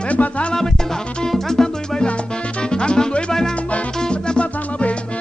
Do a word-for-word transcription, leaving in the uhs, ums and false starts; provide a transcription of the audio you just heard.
Se pasa la vida cantando y bailando, cantando y bailando, se te pasa la vida.